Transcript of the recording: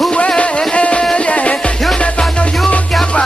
Well, yeah, you never know you can.